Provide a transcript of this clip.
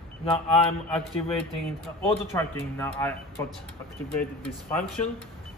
Now I'm activating auto tracking. Now I got activated this function.